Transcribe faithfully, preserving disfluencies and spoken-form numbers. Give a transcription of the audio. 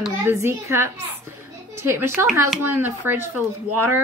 The Zeke cups. Michelle has one in the fridge filled with water.